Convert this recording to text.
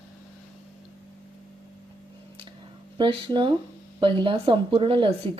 प्रश्न पहिला, संपूर्ण लसीकरण.